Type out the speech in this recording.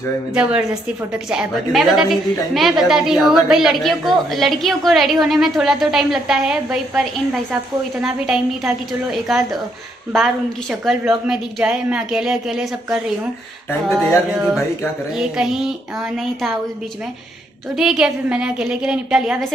ज़बरदस्ती फोटो खिंचाया। मैं बताती हूँ भाई, लड़कियों को रेडी होने में थोड़ा तो टाइम लगता है भाई, पर इन भाई साहब को इतना भी टाइम नहीं था कि चलो एक आध बार उनकी शक्ल व्लॉग में दिख जाए। मैं अकेले अकेले सब कर रही हूँ। टाइम पे तैयार नहीं थी भाई, क्या करें, ये कहीं नहीं था उस बीच में, तो ठीक है फिर मैंने अकेले अकेले निपटा लिया। वैसे।